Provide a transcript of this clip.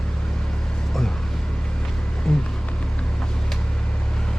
어휴.